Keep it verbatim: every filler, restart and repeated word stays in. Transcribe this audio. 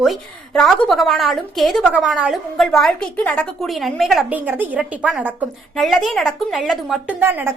போய் ராகு பகவானாலும் கேது பகவானாலும் உங்கள் வாழ்க்கைக்கு நடக்கக்கூடிய நன்மைகள் அப்படிங்கிறது இரட்டிப்பா நடக்கும். நல்லதே நடக்கும், நல்லது மட்டும்தான் நடக்கும்.